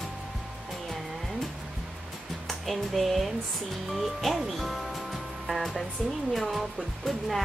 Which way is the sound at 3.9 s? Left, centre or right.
Centre.